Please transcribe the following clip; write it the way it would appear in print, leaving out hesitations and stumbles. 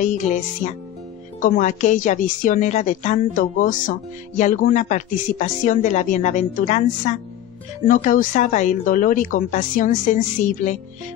Iglesia. Como aquella visión era de tanto gozo y alguna participación de la bienaventuranza, no causaba el dolor y compasión sensible.